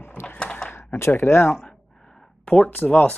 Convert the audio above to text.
And check it out. Ports of